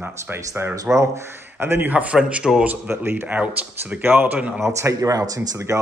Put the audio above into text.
That space there as well. And then you have French doors that lead out to the garden, and I'll take you out into the garden.